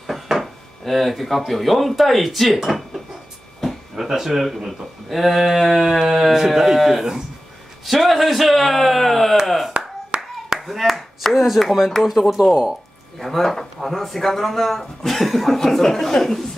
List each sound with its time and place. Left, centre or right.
0.1 s a sound: centre
0.8 s speech: centre
10.1 s clapping: right
10.8 s speech: centre
13.2 s speech: centre